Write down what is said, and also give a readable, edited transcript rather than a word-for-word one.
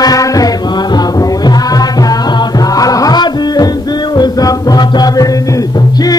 Alhaji Isiyu Sakkwato birni shi.